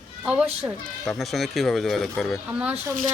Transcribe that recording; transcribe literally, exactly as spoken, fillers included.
অবশ্যই। তো আপনার সঙ্গে কিভাবে যোগাযোগ করবে? আমার সঙ্গে।